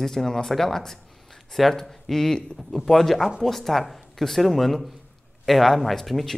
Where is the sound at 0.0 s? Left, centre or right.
Centre.